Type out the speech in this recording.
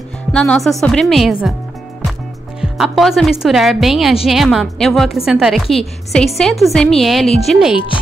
na nossa sobremesa. Após eu misturar bem a gema, eu vou acrescentar aqui 600 ml de leite.